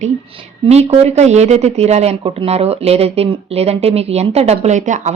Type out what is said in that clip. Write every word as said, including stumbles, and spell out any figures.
మీ కోరిక ఏదైతే తీరాలి అనుకుంటున్నారో, లేదైతే లేదంటే మీకు ఎంత డబ్బులైతే.